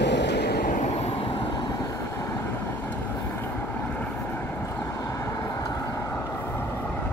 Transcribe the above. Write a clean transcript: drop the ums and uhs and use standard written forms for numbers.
(no speech)